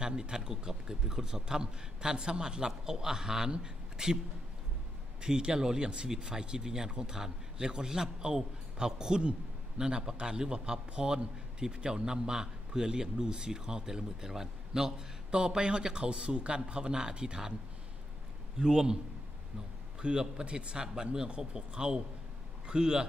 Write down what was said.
ານນີ້ ທ່ານກໍກັບເກີດເປັນຄົນຊອບທຳ. ທ່ານສາມາດຮັບເອົາອາຫານທິບທີ່ຈະຫຼໍ່ລ້ຽງຊີວິດຝ່າຍຈິດວິນຍານຂອງທ່ານ ແລະ ກໍຮັບເອົາພະຄຸນນານາປະການ ຫຼືວ່າພະພອນທີ່ພະເຈົ້ານຳມາເພື່ອລ້ຽງດູຊີວິດຂອງເຮົາແຕ່ລະມື້ແຕ່ລະວັນເນາະ. ຕໍ່ໄປເຮົາຈະເຂົ້າສູ່ການພາວະນາອະທິຖານລວມເນາະ ເພື່ອປະເທດຊາດບ້ານເມືອງຂອງພວກເຮົາ, ເພື່ອ